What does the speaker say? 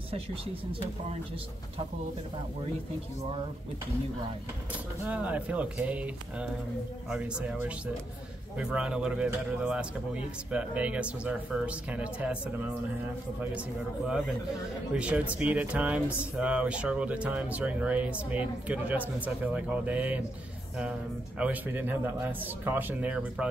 Assess your season so far and just talk a little bit about where you think you are with the new ride. I feel okay. Obviously, I wish that we've run a little bit better the last couple weeks, but Vegas was our first kind of test at a mile and a half with Legacy Motor Club, and we showed speed at times. We struggled at times during the race, made good adjustments, I feel like, all day, and I wish we didn't have that last caution there. We probably